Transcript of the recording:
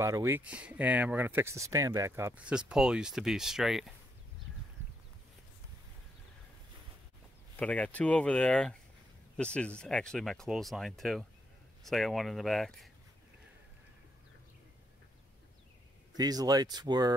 About a week, and we're gonna fix the span back up. This pole used to be straight, but I got two over there. This is actually my clothesline too, so I got one in the back. These lights were